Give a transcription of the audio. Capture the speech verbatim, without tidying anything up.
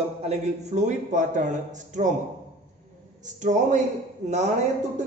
അല്ലെങ്കിൽ ഫ്ലൂയിഡ് പാർട്ടാണ് സ്ട്രോമ. സ്ട്രോമയിൽ നാണയത്തുട്ട്.